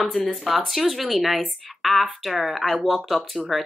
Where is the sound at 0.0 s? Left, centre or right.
Centre.